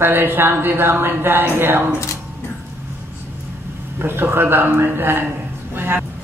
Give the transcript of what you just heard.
पहले शांति धाम में जाएंगे हम, फिर सुखधाम में जाएंगे।